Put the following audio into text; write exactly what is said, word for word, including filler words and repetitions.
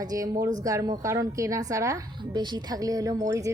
যে মরিচ গাড়মো, কারণ কেনা ছাড়া বেশি থাকলে হলো মরিচের।